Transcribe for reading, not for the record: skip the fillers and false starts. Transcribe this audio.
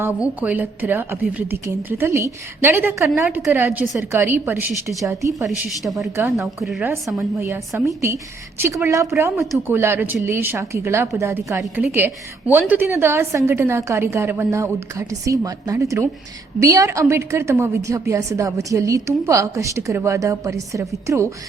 ಮಾವು ಕೊಯ್ಲೋತ್ತರ ಅಭಿವೃದ್ಧಿ ಕೇಂದ್ರದಲ್ಲಿ ನಡೆದ ಕರ್ನಾಟಕ ರಾಜ್ಯ ಸರ್ಕಾರಿ ಪರಿಶಿಷ್ಟ ಜಾತಿ ಪರಿಶಿಷ್ಟ ವರ್ಗ ನೌಕರರ ಸಮನ್ವಯ ಸಮಿತಿ ಚಿಕ್ಕಬಳ್ಳಾಪುರ ಮತ್ತು ಕೋಲಾರ ಜಿಲ್ಲೆ ಶಾಖೆಗಳ ಪದಾಧಿಕಾರಿಗಳಿಗೆ ಒಂದು ದಿನದ ಸಂಘಟನಾ ಕಾರ್ಯಾಗಾರವನ್ನು ಉದ್ಘಾಟಿಸಿ ಮಾತನಾಡಿದರು. ಬಿಆರ್ ಅಂಬೇಡ್ಕರ್ ತಮ್ಮ ವಿದ್ಯಾಭ್ಯಾಸದ ಅವಧಿಯಲ್ಲಿ ತುಂಬಾ ಕಷ್ಟಕರವಾದ ಪರಿಸರವಿದ್ದರೂ.